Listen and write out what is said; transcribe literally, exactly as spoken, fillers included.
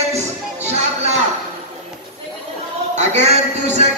Shot clock. Again, two seconds.